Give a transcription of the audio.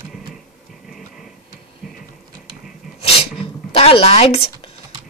That lagged.